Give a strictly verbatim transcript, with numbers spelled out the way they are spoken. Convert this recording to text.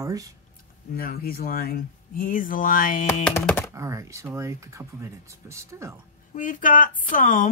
Hours? No, he's lying. He's lying. All right, so like a couple minutes, but still. We've got some.